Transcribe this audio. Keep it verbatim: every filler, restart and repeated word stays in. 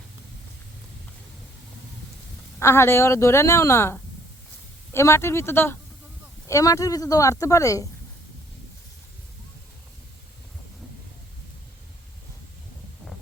আহারে, ওরা ধরে নেও না। এ মাটির ভিতর দাও, এ মাটির ভিতর দাও, আরতে পারে।